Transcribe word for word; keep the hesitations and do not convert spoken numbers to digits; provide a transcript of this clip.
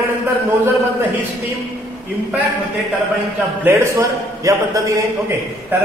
त्यानंतर नोझल मधनं ही steam impact होते टर्बाईनच्या ब्लेड्सवर या पद्धतीने. ओके.